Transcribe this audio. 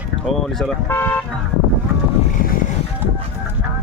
Oh, ni sala.